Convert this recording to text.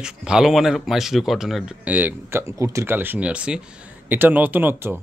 ভালো মানের মাইসুরি কটনের কুর্তির কালেকশন নিয়ে আসছি। এটা নতুনত্ব।